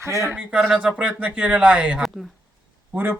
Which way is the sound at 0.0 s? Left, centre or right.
Right.